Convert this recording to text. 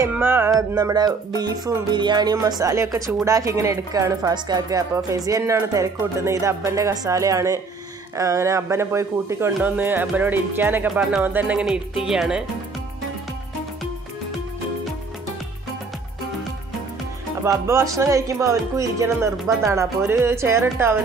അമ്മ നമ്മുടെ ബീഫും ബിരിയാണിയും മസാലയൊക്കെ ചൂടാക്കി ഇങ്ങനെ എടുക്കുകയാണ് ഫാസ്കാക്ക്. അപ്പോൾ ഫെസി തന്നെയാണ് തിരക്ക് കൂട്ടുന്നത്. ഇത് അബ്ബന്റെ കസാലയാണ്. അങ്ങനെ അബ്ബനെ പോയി കൂട്ടിക്കൊണ്ടുവന്ന് അബ്ബനോട് ഇരിക്കാനൊക്കെ പറഞ്ഞ് അവൻ തന്നെ ഇങ്ങനെ ഇരുത്തുകയാണ്. അപ്പോൾ അബ്ബ ഭക്ഷണം കഴിക്കുമ്പോൾ അവനക്കും ഇരിക്കണം നിർബന്ധമാണ്. അപ്പോൾ ഒരു ചെയറിട്ട് അവൻ.